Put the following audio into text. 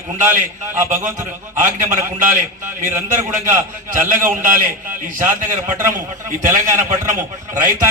ఉండాలి. ఆ భగవంతుని ఆజ్ఞ మనకు ఉండాలి. మీరందరూ కూడా చల్లగా ఉండాలి. ఈ షాద్నగర్ పట్టణము, ఈ తెలంగాణ పట్టణము.